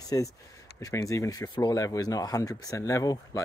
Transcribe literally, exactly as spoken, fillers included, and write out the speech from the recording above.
Which means even if your floor level is not a hundred percent level, like